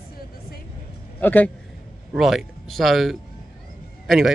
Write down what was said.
Okay, right. So anyway,